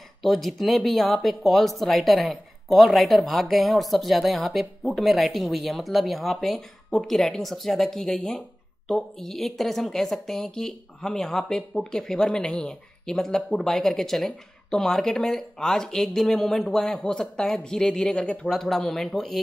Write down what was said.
तो जितने भी यहाँ पे कॉल्स राइटर हैं, कॉल राइटर भाग गए हैं और सबसे ज़्यादा यहाँ पे पुट में राइटिंग हुई है, मतलब यहाँ पे पुट की राइटिंग सबसे ज़्यादा की गई है। तो ये एक तरह से हम कह सकते हैं कि हम यहाँ पे पुट के फेवर में नहीं हैं, ये मतलब पुट बाय करके चलें। तो मार्केट में आज एक दिन में मूवमेंट हुआ है, हो सकता है धीरे धीरे करके थोड़ा थोड़ा मूवमेंट हो।